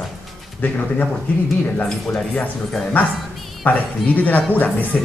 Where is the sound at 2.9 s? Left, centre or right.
Left.